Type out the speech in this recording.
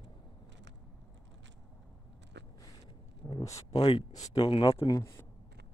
Not a spite, still nothing.